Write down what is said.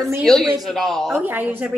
You'll use it all. Oh yeah, I use every.